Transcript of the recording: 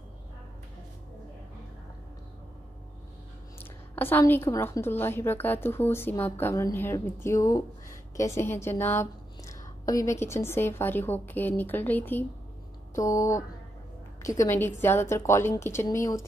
अस्सलाम वालेकुम रहमतुल्लाहि वबरकातुहू। सीमा आपका here with you. कैसे हैं जनाब? अभी मैं किचन से फ़ारिग होके निकल रही थी, तो क्योंकि मेरी ज़्यादातर कॉलिंग किचन में ही होती।